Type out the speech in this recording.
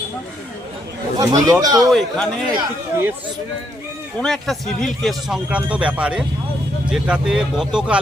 মূলত এখানে একটি কেস, কোনো একটা সিভিল কেস সংক্রান্ত ব্যাপারে, যেটাতে গতকাল।